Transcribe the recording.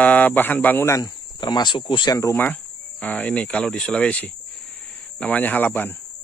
Bahan bangunan termasuk kusen rumah. Ini kalau di Sulawesi namanya halaban.